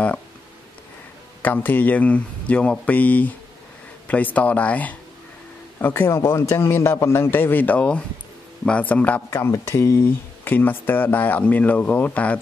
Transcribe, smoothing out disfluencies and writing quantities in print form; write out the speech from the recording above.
កម្មវិធីយើងយកមកពី Play Store ដែរ។ OK បងប្អូនអញ្ចឹងមានតែប៉ុណ្្នឹងទេវីដេអូបាទសម្រាប់កម្មវិធី KineMaster ដែលអត់មាន logo តើ។